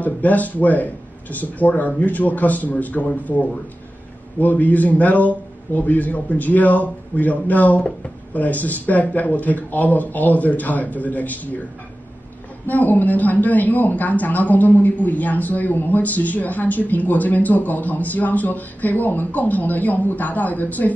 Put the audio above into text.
The best way to support our mutual customers going forward. Will it be using Metal? Will it be using OpenGL? We don't know, but I suspect that will take almost all of their time for the next year. 那我们的团队，因为我们刚刚讲到工作目的不一样，所以我们会持续的和去苹果这边做沟通，希望说可以为我们共同的用户达到一个最。